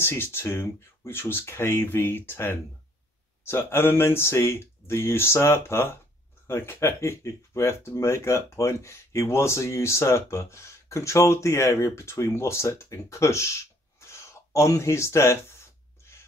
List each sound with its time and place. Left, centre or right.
0.0 s speech: left